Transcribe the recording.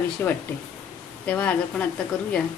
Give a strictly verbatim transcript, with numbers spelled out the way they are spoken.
खावीशी वाटते. तेव्हा आज आपण आत्ता करूया.